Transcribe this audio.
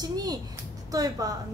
に例えば。